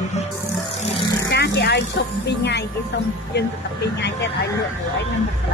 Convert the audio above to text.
ចាគេឲ្យឈប់2ថ្ងៃគេសុំយើងទៅតែ2ថ្ងៃទៀតឲ្យលក់ព្រោះអីនៅមុខ។